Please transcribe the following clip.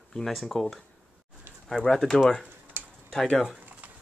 Be nice and cold. Alright, we're at the door. Ty, go.